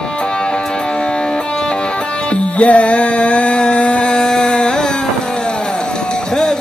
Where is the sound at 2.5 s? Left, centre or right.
Left.